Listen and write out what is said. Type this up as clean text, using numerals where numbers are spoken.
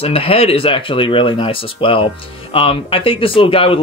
And the head is actually really nice as well. I think this little guy with